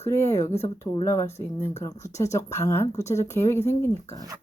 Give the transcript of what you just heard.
그래야 여기서부터 올라갈 수 있는 그런 구체적 방안, 구체적 계획이 생기니까.